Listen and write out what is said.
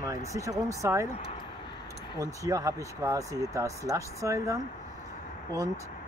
Mein Sicherungsseil und hier habe ich quasi das Lastseil dann und